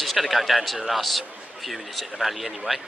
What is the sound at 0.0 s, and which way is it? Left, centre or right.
Speech, centre.